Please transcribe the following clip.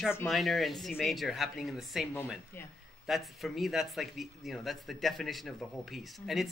Sharp minor and C major happening in the same moment. Yeah. That's, for me, that's like the, you know, that's the definition of the whole piece. And it's